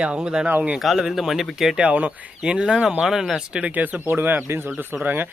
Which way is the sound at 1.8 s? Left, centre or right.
Right.